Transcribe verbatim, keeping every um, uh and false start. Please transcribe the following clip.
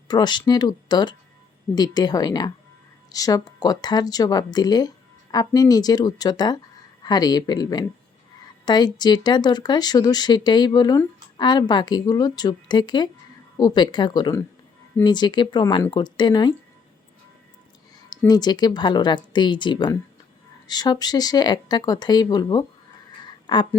প্রশ্নের উত্তর দিতে হয় না। সব কথার জবাব দিলে আপনি নিজের উচ্চতা হারিয়ে ফেলবেন। তাই যেটা দরকার শুধু সেটাই বলুন, আর বাকিগুলো চুপ থেকে উপেক্ষা করুন। নিজেকে প্রমাণ করতে নয়, নিজেকে ভালো রাখতেই জীবন। সবশেষে একটা কথাই বলবো, আপনি।